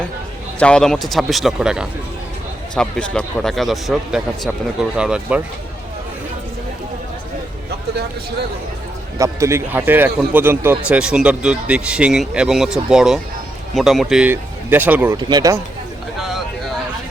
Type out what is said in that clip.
চাওয়া দাম হচ্ছে 26 লক্ষ টাকা। 26 লক্ষ টাকা। দর্শক, দেখাচ্ছি আপনাদের গরুটা আরও একবার। গাবতলী হাটের এখন পর্যন্ত হচ্ছে সৌন্দর্য দিক, শিং এবং হচ্ছে বড়, মোটামুটি দেশাল গরু, ঠিক না এটা?